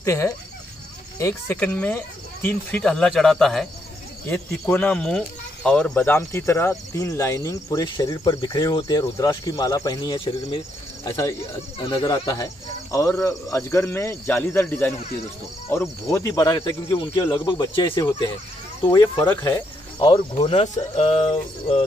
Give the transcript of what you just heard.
हैं, एक सेकंड में 3 फीट हल्ला चढ़ाता है। ये तिकोना मुंह और बादाम की तरह 3 लाइनिंग पूरे शरीर पर बिखरे होते हैं। रुद्राक्ष की माला पहनी है शरीर में, ऐसा नजर आता है। और अजगर में जालीदार डिजाइन होती है दोस्तों, और बहुत ही बड़ा रहता है क्योंकि उनके लगभग बच्चे ऐसे होते हैं, तो वो ये फ़र्क है। और घोनस।